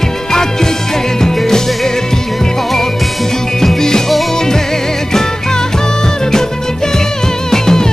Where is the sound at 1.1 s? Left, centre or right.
Centre.